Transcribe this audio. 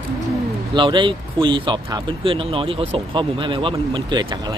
เราได้คุยสอบถามเพื่อนๆน้องๆที่เขาส่งข้อมูลมาให้ไหมว่ามันเกิดจากอะไร